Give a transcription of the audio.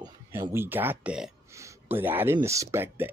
And we got that. But I didn't expect the